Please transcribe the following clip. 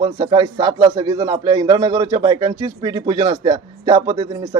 पण सकाळी 7ला सगळेजण आपल्या इंदिरानगरच्या बायकांचीच पेढी पूजन असत्या, त्या पद्धतीने मी.